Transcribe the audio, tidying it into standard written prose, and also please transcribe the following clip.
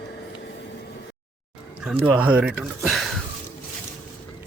രണ്ട് വാഹ കയറിയിട്ടുണ്ട്.